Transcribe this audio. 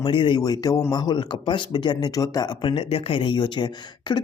મળી રહ્યું હોય તેવો માહોલ કપાસ બજારને જોતા આપણને દેખાઈ રહ્યો છે. ખેડૂત.